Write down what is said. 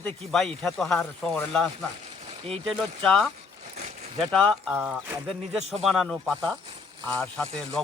কি ভাই, এটা তো আর শহরের লাঞ্চ না, এইটা হলো চা, যেটা এদের নিজস্ব বানানো পাতা আর সাথে।